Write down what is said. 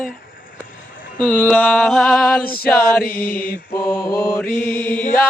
লাল শাড়ি পরিয়া।